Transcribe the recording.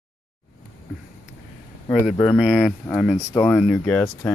We're the Bearman. I'm installing a new gas tank.